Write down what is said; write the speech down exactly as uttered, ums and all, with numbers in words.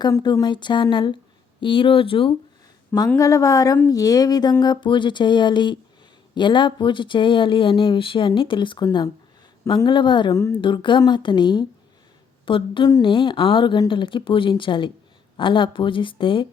Welcome to my channel. ఈరోజు మంగళవారం ఏ విధంగా పూజ చేయాలి, ఎలా పూజ చేయాలి అనే విషయాన్ని తెలుసుకుందాం. మంగళవారం దుర్గామాతని పొద్దున్నే ఆరు గంటలకి పూజించాలి. అలా పూజిస్తే.